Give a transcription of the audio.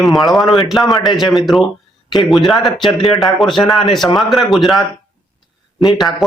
મળવાનું એટલા માટે છે મિત્રો કે ગુજરાત ક્ષત્રિય ઠાકોર સેના અને સમગ્ર ગુજરાતની ઠાકોર.